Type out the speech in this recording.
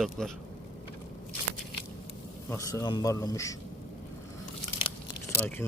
Nasıl ambarlamış. Sakin.